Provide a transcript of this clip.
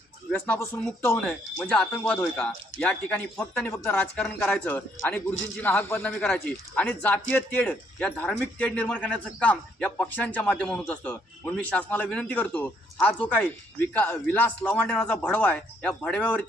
व्यसनापासून मुक्त होणे म्हणजे आतंकवाद होय का? या ठिकाणी फक्त आणि फक्त राजकारण करायचं आणि गुरुजींची नाहक बदनामी करायची आणि जातीय तेढ या धार्मिक तेढ निर्माण करण्याचं काम या पक्षांच्या माध्यमातून होत असतं. म्हणून मी शासनाला विनंती करतो, हा जो काही विलास लवांडे नावाचा भडवा आहे, या भडव्यावरती.